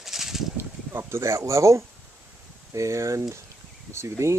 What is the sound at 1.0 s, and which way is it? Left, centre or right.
Speech, right.